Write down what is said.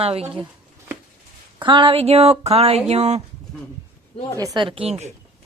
આવી ગયું, ખાણ આવી ગયું, ખાણ આવી ગયું. કેસર કિંગ.